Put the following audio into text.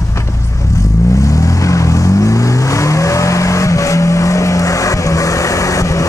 (no speech)